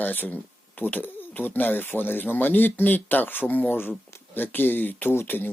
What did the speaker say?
Тут трутневий фон різноманітний, так що можуть, який трутень.